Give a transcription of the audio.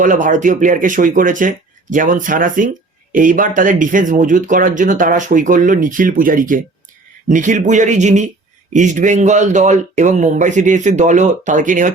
ভারতীয় প্লেয়ারকে সই করেছে, যেমন সানা সিং। এইবার তাদের ডিফেন্স মজবুত করার জন্য তারা সই করলো নিখিল পূজারীকে। নিখিল পূজারি যিনি ইস্টবেঙ্গল দল এবং মুম্বাই সিটি এফসি দলও তাদেরকে নেওয়ার।